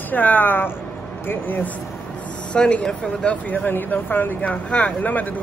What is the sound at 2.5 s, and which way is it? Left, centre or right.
Speech, centre.